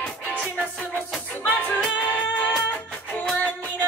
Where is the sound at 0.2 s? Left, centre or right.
Left.